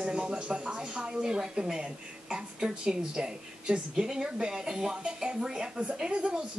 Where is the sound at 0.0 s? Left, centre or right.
Right.